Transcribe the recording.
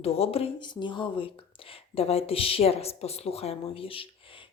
Добрий сніговик. Давайте ще раз послухаємо вірш.